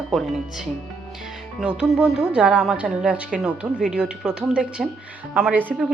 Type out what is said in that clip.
করে নিচ্ছি। নতুন বন্ধু যারা আমার চ্যানেলে আজকে নতুন, ভিডিওটি প্রথম দেখছেন, আমার রেসিপিগুলো।